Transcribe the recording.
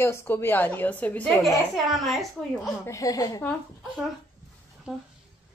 उसको भी आ रही है, उसे भी सोना है। ऐसे आना है इसको यूं। हाँ।